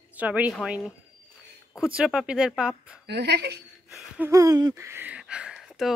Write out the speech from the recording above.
Strawberry হয়নি, খুচরো পাপিদের পাপ। তো।